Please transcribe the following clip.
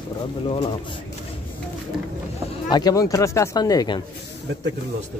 So'rab bilib olamiz. Aka, buning kraskasi qanday ekan? Bitta крыло sida.